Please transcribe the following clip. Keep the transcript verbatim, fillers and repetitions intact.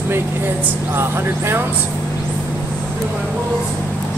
Make it a hundred pounds.